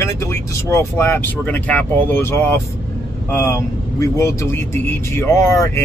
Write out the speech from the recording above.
Going to delete the swirl flaps. We're going to cap all those off. We will delete the EGR.